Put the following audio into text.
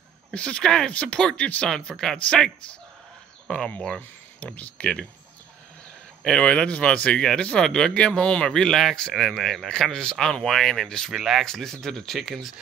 You subscribe, support your son, for God's sakes. Oh, more. I'm just kidding. Anyways, I just want to say, yeah, this is what I do. I get home, I relax, and I kind of just unwind and just relax, listen to the chickens.